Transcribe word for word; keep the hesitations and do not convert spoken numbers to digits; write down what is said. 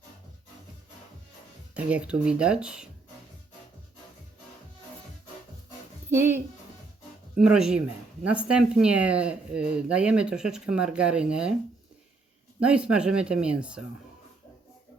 Tak jak tu widać. I mrozimy. Następnie dajemy troszeczkę margaryny. No i smażymy te mięso.